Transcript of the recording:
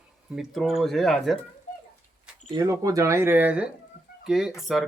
મિત્રો છે હાજર, એ લોકો જણાવી રહ્યા છે કે.